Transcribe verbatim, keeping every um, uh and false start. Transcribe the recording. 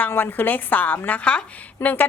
รางวัลคือเลข สาม นะคะหนึ่งกระ